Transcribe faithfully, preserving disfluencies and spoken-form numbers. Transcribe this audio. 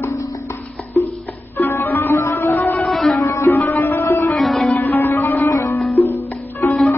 (no speech)